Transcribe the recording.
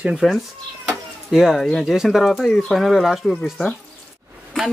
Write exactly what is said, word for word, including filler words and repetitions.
Friends, ఇక ఈమె చేసిన తర్వాత ఇది ఫైనల్గా లాస్ట్ చూపిస్తా.